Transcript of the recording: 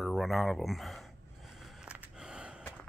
Run out of them.